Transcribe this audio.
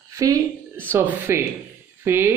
ഫി സൊഫി, ഫി.